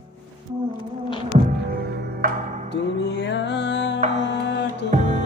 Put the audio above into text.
তুমি।